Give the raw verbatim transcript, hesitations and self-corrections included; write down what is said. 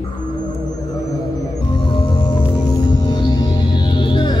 (no speech)